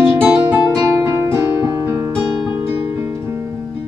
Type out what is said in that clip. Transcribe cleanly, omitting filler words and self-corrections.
(no speech)